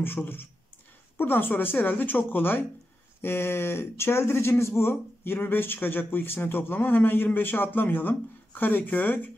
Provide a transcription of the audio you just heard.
Olur. Buradan sonrası herhalde çok kolay. Çeldiricimiz bu. 25 çıkacak bu ikisinin toplamı. Hemen 25'e atlamayalım. Karekök.